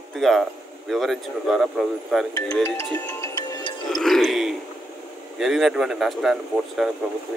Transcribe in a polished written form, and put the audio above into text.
పూర్తిగా వివరించడం ద్వారా ప్రభుత్వానికి నివేదించి ఈ జరిగినటువంటి నష్టాన్ని పూడ్చడానికి ప్రభుత్వం.